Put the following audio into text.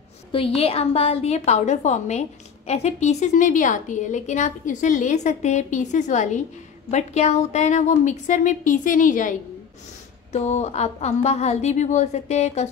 तो ये अम्बा हल्दी है पाउडर फॉर्म में, ऐसे पीसेस में भी आती है, लेकिन आप इसे ले सकते हैं पीसेस वाली, बट क्या होता है ना, वो मिक्सर में पीसे नहीं जाएगी। तो आप अम्बा हल्दी भी बोल सकते हैं।